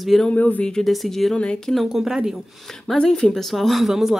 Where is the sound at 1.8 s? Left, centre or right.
Centre.